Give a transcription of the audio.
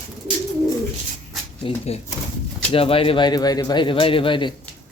এই যে, যা বাইরে বাইরে বাইরে বাইরে বাইরে বাইরে।